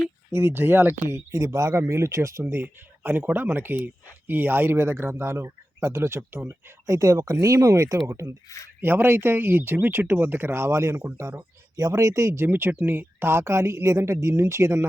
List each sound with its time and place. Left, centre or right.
0.3 s speech: right
2.4 s speech: right
6.8 s speech: right
8.4 s speech: left
8.8 s speech: right
11.3 s speech: right